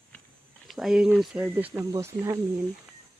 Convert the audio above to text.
So, ayun yung service ng boss namin.